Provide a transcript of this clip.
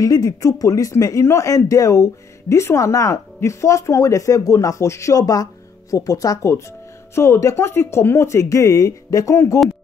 Release the two policemen. E no end there o. This one now, the first one wey dem first go na for Shoba for Port Harcourt. So they come still comot again, they come go.